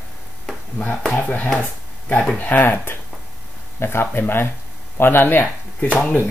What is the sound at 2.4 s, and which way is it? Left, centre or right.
Speech, left.